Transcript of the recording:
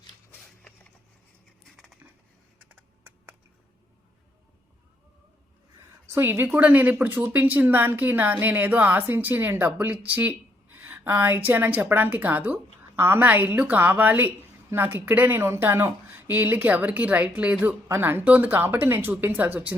So ఇవి కూడా నేను ఇప్పుడు చూపించిన దానికి నేనేదో ఆశించి నేను డబ్బులు ఇచ్చానని చెప్పడానికి కాదు. ఆమె ఆ ఇల్లు కావాలి, నాకు ఇక్కడే నేను ఉంటాను, ఈ ఇల్లుకి ఎవరికి రైట్ లేదు అని అంటోంది కాబట్టి నేను చూపించాల్సి వచ్చింది.